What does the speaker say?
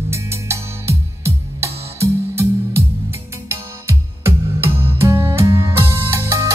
(no speech)